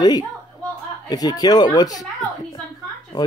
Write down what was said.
If you kill it, what's... Him out and he's unconscious? Well,